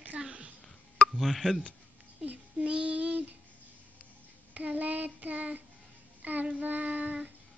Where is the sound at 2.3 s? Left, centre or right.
Right.